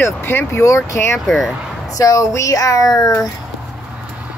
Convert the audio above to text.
Of Pimp Your Camper. So we are